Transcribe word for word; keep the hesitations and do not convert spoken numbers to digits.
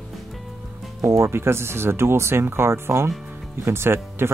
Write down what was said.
Or because this is a dual SIM card phone, you can set different